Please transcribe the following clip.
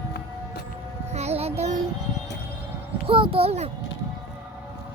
Haladan. Hold on.